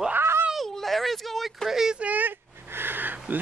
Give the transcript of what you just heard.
Wow, Larry's going crazy.